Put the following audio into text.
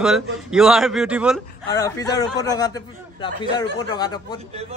You are beautiful. আৰু ৰাফিজাৰ ৰূপত ৰঙা, ৰাফিজাৰ ৰূপত ৰঙা টপত।